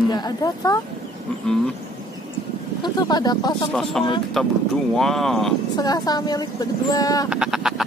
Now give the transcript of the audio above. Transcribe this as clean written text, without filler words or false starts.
Nggak ada toh? Itu pada kosong semua. Serasa Milik kita berdua. Serasa milik berdua.